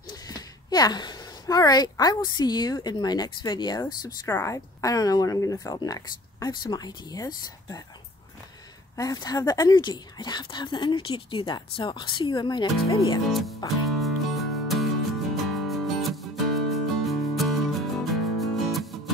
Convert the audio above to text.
Yeah. All right. I will see you in my next video. Subscribe. I don't know what I'm going to film next. I have some ideas, but I have to have the energy. I'd have to have the energy to do that. So I'll see you in my next video. Bye.